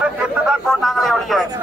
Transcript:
கெத்து தான் போனாங்களே ஒழிய.